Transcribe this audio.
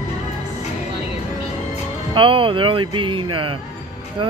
Oh, they're only being.